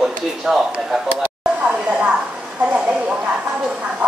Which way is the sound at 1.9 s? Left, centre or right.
Centre.